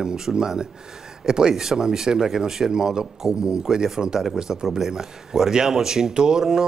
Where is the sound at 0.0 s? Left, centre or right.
Centre.